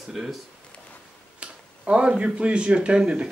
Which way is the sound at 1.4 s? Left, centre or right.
Right.